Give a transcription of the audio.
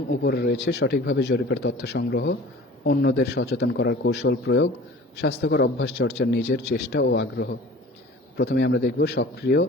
উপরে রয়েছে সঠিকভাবে জরিপের তথ্য সংগ্রহ, অন্যদের সচেতন করার কৌশল প্রয়োগ, স্বাস্থ্যকর অভ্যাস চর্চার নিজের চেষ্টা ও আগ্রহ। প্রথমে আমরা দেখব সক্রিয়।